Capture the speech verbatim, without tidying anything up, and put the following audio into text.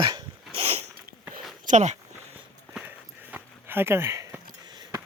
चला, हाय का नाही?